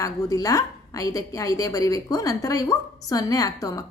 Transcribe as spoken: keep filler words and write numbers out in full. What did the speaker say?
ಆಗುವುದಿಲ್ಲ, ಐದಕ್ಕೆ ಐದೇ ಬರಿಬೇಕು. ನಂತರ ಇವು ಸೊನ್ನೆ ಆಗ್ತವೆ. ಮಕ್ಕಳೇ.